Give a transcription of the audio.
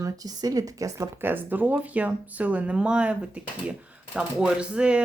На тій силі таке слабке здоров'я, сили немає, ви такі там ОРЗ.